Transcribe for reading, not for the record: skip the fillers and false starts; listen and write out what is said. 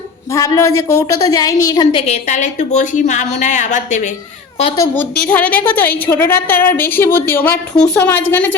ভাবলো যে কৌটো তো যায়নি এখান থেকে, তাহলে একটু বসি, মা মনে হয় আবার দেবে। কত বুদ্ধি ধরে দেখো তো, এই ছোটোটার তো আবার বেশি বুদ্ধি, ওমার ঠুসো মাঝখানে।